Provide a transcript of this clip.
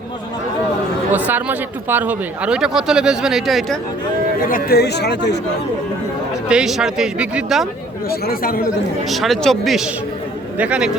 ও 4 মাস একটু পার হবে। আর ওইটা কত হলে বেচবেন? এটা এটা 23, 23.5। 23, 23.5। বিক্রির দাম? 4.5 হলে দেবো। 24.5। দেখান একটু।